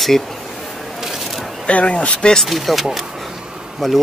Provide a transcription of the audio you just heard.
Seat. Pero yung space dito po, maluwag.